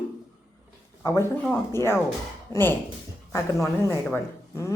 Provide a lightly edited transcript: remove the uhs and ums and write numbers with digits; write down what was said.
เอาไว้ข้างนอกที่เราเนี่ยพากันนอนข้างในกันบัด